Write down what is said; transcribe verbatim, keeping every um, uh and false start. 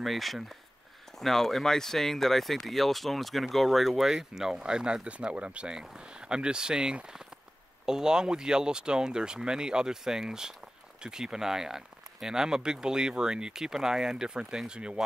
Information. Now, am I saying that I think that Yellowstone is gonna go right away? No, I'm not. That's not what I'm saying. I'm just saying, along with Yellowstone, there's many other things to keep an eye on. And I'm a big believer in you keep an eye on different things and you watch.